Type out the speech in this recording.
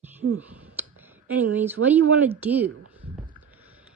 Anyways, what do you want to do?